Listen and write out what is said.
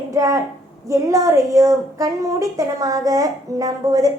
என்றால் எல்லாரையும் கண்மூடித்தனமாக நம்புவது.